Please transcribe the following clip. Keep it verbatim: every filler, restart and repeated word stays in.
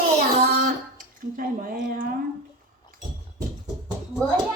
해요. 승찬이 뭐예요? 뭐야?